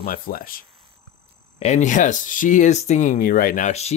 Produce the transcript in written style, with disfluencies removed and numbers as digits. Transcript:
My flesh. And yes, she is stinging me right now. She